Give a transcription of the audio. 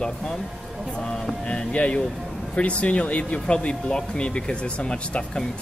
.com. And yeah, pretty soon you'll probably block me because there's so much stuff coming.